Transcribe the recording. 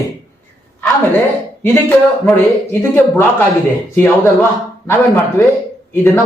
ಆಮೇಲೆ ಇದಕ್ಕೆ ನೋಡಿ, ಇದಕ್ಕೆ ಬ್ಲಾಕ್ ಆಗಿದೆ. ಸಿ, ಹೌದಲ್ವಾ? ನಾವೇನ್ ಮಾಡ್ತೀವಿ, ಇದನ್ನ.